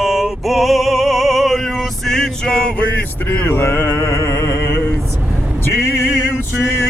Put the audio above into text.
Бою січовий стрілець, дівчина.